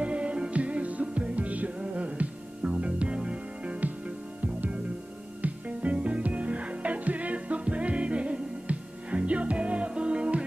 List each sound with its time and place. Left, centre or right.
0.0 s music: right
5.4 s music: right